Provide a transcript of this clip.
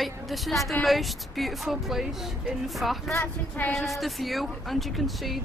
This is the most beautiful place in fact because of the view, and you can see.